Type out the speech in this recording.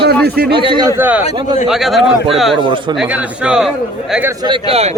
পরে বড় বড় শোল মাছগুলো বিক্রি হবে। 1100 টাকা।